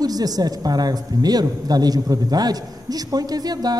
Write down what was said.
17, parágrafo 1º da Lei de Improbidade, dispõe que é vedado.